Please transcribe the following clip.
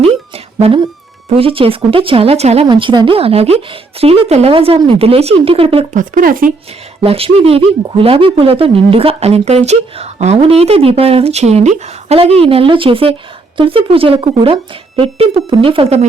మనం పూజ చేసుకుంటే చాలా చాలా మంచిదండి. అలాగే స్త్రీలు తెల్లవారుజాము నిద్రలేచి ఇంటి గడపలకు పసుపు రాసి లక్ష్మీదేవి గులాబీ పూలతో నిండుగా అలంకరించి ఆవు నెయ్యితో దీపారాధన చేయండి. అలాగే ఈ నెలలో చేసే తులసి పూజలకు కూడా రెట్టింపు పుణ్య ఫలితం.